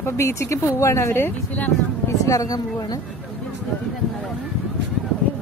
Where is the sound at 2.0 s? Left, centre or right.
Left.